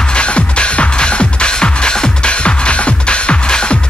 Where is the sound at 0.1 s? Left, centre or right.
Left.